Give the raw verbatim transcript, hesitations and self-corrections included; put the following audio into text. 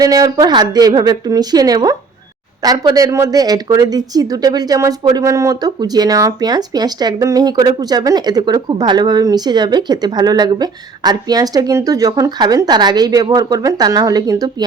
নেওয়ার পর হাত দিয়ে এভাবে একটু মিশিয়ে নেব। তারপরে এর মধ্যে অ্যাড করে দিচ্ছি দু টেবিল চামচ পরিমাণ মতো কুচিয়ে নেওয়া পেঁয়াজ। পেঁয়াজটা একদম মিহি করে কুচাবেন, এতে করে খুব ভালোভাবে মিশে যাবে, খেতে ভালো লাগবে। আর পেঁয়াজটা কিন্তু যখন খাবেন তার আগেই ব্যবহার করবেন, তা না হলে কিন্তু।